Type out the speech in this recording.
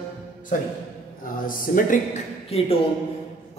Sorry, symmetric ketone.